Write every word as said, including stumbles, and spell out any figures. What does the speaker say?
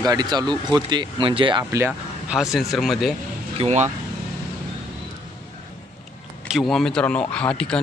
गाडी चालू होते म्हणजे आपल्या हा सेन्सरमध्ये किंवा किंवा मित्रांनो हा ठिकाणी.